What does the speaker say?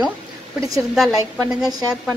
பிடிச்சிருந்தா லைக் பண்ணுங்கள், ஷேர் பண்ணுங்கள்.